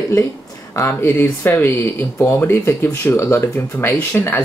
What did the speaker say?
It is very informative. It gives you a lot of information.